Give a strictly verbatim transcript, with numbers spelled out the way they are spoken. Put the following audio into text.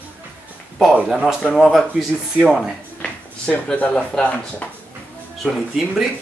Poi la nostra nuova acquisizione, sempre dalla Francia, sono i timbri.